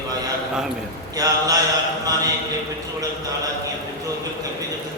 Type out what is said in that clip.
ஆமீன். யா அல்லாஹ், யா ரஹ்மானே, எங்களை பெற்று வளர்த்து ஆளாக்கிய பெற்றோர்கள், கல்வி கற்றுத்.